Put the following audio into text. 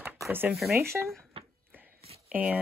This information. And